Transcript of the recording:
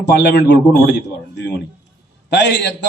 Parliament বলুন, কোনো ভোটে যেতে পারবেন দিদিমণি। তাই একদম।